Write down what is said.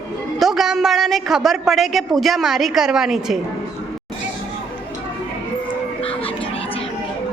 તો ગામવાળાને ખબર પડે કે પૂજા મારી કરવાની છે.